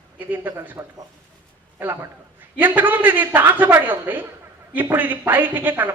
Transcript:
ఇది ఇంత కలిసి పట్టుకో, ఇలా పట్టుకో. ఇంతకుముందు ఇది దాచబడి ఉంది, ఇప్పుడు ఇది బయటికి కనప.